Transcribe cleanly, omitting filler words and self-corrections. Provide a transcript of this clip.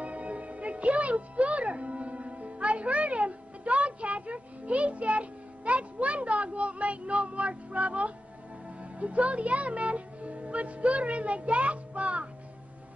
They're killing Scooter. I heard him, the dog catcher. He said, that's one dog won't make no more trouble. He told the other man, put Scooter in the gas box.